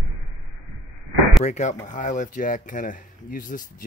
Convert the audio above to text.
Break out my Highlift jack, kind of use this to